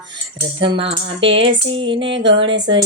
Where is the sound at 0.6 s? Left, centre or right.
Centre.